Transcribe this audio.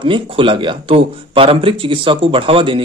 में खोला गया। तो पारंपरिक चिकित्सा को बढ़ावा देने।